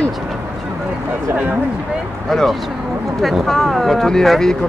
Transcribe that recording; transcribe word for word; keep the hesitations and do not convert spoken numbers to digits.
Alors, On complétera, quand on est arrivé, quand